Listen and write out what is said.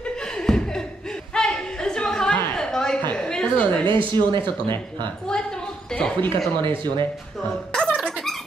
はい、私も可愛く。可愛く。はい、ちょっとね、練習をね、ちょっとね、はい。こうやって持って。そう、振り方の練習をね。はい。